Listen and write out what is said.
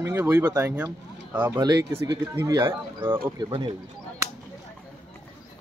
है वही बताएंगे हम, भले ही किसी की कितनी भी आए। ओके, बने रहिए।